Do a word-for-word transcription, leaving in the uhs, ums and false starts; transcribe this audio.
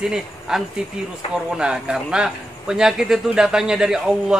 Sini antivirus corona, karena penyakit itu datangnya dari Allah.